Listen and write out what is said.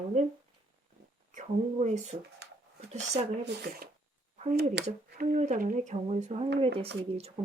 나오는 경우의 수부터 시작을 해볼게요. 확률이죠. 확률 단원의 경우의 수 확률에 대해서 얘기를 조금.